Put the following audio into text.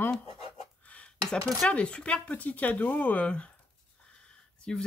Et ça peut faire des super petits cadeaux si vous